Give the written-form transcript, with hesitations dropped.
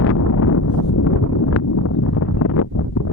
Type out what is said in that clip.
(no speech)